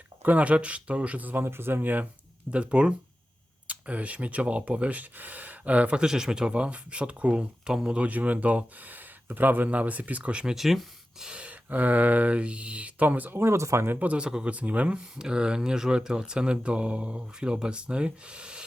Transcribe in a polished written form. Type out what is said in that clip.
Kolejna rzecz to już recenzowany przeze mnie Deadpool. Śmieciowa opowieść. Faktycznie śmieciowa. W środku tomu dochodzimy do wyprawy na wysypisko śmieci. Tom jest ogólnie bardzo fajny, bardzo wysoko go oceniłem. Nie żałuję tej oceny do chwili obecnej.